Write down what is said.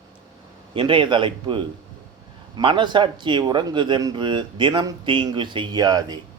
இன்றைய தலைப்பு, மனசாட்சி உறங்குதென்று தினம் தீங்கு செய்யாதே.